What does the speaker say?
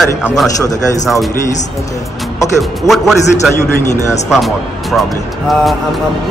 I'm gonna show the guys how it is. Okay. Okay, what is it are you doing in Spar Mall, probably? I'm